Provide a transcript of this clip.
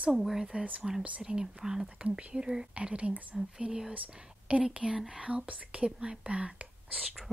Also wear this when I'm sitting in front of the computer editing some videos. It again helps keep my back strong.